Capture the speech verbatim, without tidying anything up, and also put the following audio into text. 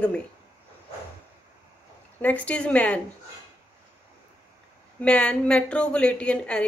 में। Next is MAN. MAN Metropolitan.